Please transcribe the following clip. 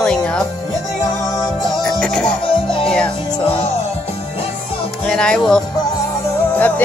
Up. Yeah, so, and I will update.